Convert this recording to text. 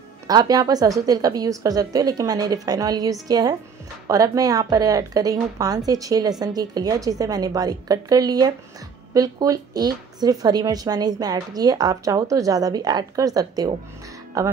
आप यहाँ पर सरसों तेल का भी यूज़ कर सकते हो, लेकिन मैंने refine oil use किया है। और अब मैं यहाँ पर ऐड कर रही हूँ 5 से 6 लहसुन की कलियाँ, जिसे मैंने बारीक कट कर ली है। बिल्कुल एक सिर्फ हरी मिर्च मैंने इसमें ऐड की है, आप चाहो तो ज़्यादा भी ऐड कर सकते हो। अब।